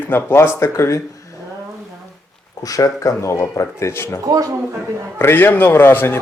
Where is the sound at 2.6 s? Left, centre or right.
Left.